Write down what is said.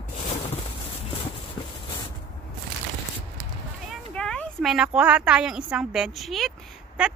Ayan guys, may nakuha tayong isang bedsheet.